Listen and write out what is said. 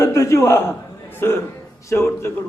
जीवा सर शेवटचं कडू.